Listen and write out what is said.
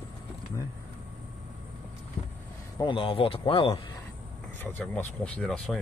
né? Vamos dar uma volta com ela, fazer algumas considerações.